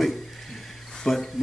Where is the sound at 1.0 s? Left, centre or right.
Centre.